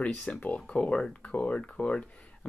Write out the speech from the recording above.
Pretty simple. Chord, chord, chord.